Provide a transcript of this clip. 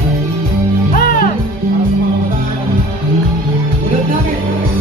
Hey! Para sa mga kabataan. Ulit namin.